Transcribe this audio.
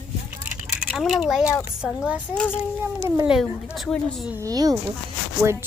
I'm gonna lay out sunglasses and comment down below which ones you would.